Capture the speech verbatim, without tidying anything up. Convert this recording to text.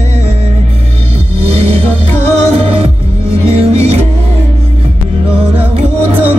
우리 걷던 이 길 위에 흘러나오던.